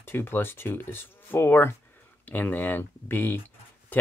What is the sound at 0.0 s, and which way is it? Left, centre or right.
Speech, left.